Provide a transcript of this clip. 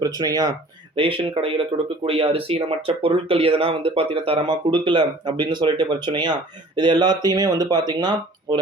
பிரச்சனையா, ரேஷன் கடையில் கொடுக்கக்கூடிய அரிசியில மற்ற பொருட்கள் எதனா வந்து பார்த்தீங்கன்னா தரமாக கொடுக்கல அப்படின்னு சொல்லிட்டு பிரச்சனையா, இது எல்லாத்தையுமே வந்து பார்த்தீங்கன்னா ஒரு